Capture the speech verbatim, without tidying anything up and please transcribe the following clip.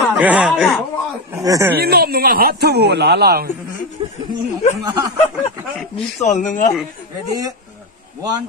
Mi nom nunga hat thu la la. Mi sol nunga. Ready? One.